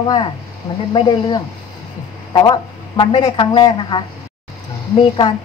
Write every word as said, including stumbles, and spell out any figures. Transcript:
ว่ามันไม่ไม่ได้เรื่อง แต่ว่ามันไม่ได้ครั้งแรกนะคะ มีการ